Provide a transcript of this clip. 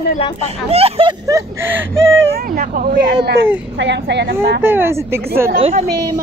Ano lang pang Ay, naku, uwian lang. Sayang-saya ng bahay. Ate, si Tiksan. Dito lang kami.